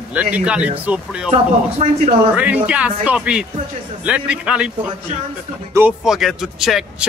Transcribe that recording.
Let the calypso play, of Top up course. Rain $20 can't stop it. Let the calypso play. Don't forget to check.